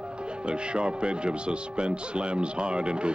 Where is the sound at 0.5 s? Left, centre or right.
Right.